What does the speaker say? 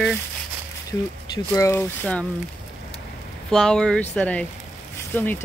To grow some flowers that I still need to.